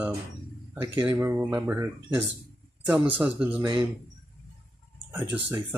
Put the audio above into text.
I can't even remember Thelma's husband's name. I just say